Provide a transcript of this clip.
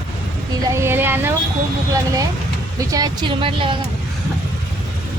हिला यांना पण खूप भूक लागले, बिचारा चिरमरले बघा.